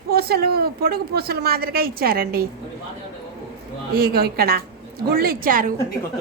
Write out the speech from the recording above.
పూసలు, పొడుగు పూసలు మాదిరిగా ఇచ్చారండి. ఇగో ఇక్కడ గుళ్ళు ఇచ్చారు.